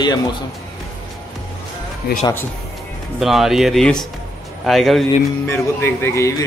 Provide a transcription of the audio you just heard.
ये मौसम, ये साक्षी बना रही है रील्स। आजकल ये मेरे को देख देख के ये भी।